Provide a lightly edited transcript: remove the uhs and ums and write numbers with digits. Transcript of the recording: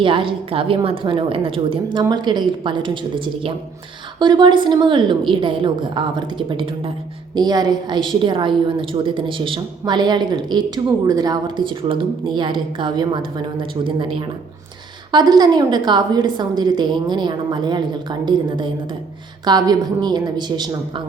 ആര് കാവ്യമാധവനോ എന്ന ചോദ്യം നമ്മൾക്കിടയിൽ പലരും ചോദിച്ചിരിക്കാം. ഒരുപാട് സിനിമകളിലും ഈ ഡയലോഗ് ആവർത്തിക്കപ്പെട്ടിട്ടുണ്ട്. നീയാര് ഐശ്വര്യ റായിയോ എന്ന ചോദ്യത്തിന് ശേഷം മലയാളികൾ ഏറ്റവും കൂടുതൽ ആവർത്തിച്ചിട്ടുള്ളതും നീയാര് കാവ്യമാധവനോ എന്ന ചോദ്യം തന്നെയാണ്. അതിൽ തന്നെയുണ്ട് കാവ്യയുടെ സൗന്ദര്യത്തെ എങ്ങനെയാണ് മലയാളികൾ കണ്ടിരുന്നത് എന്നത്. കാവ്യഭംഗി എന്ന വിശേഷണം.